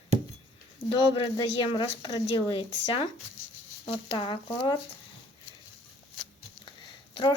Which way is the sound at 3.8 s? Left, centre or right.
Left.